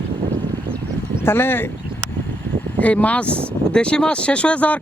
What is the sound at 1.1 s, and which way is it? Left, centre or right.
Speech, left.